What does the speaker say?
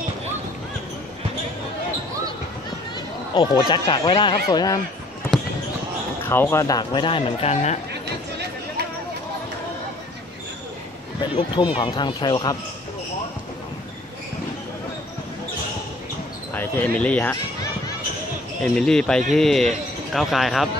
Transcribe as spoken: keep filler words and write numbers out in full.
โอ้โหแจ็คดักไว้ได้ครับสวยงาม เขาก็ดักไว้ได้เหมือนกันนะ เป็นลูกทุ่มของทางเทรลครับ ไปที่เอมิลี่ฮะ เอมิลี่ไปที่ก้าวไกลครับ